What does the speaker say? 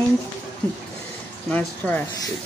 Nice try.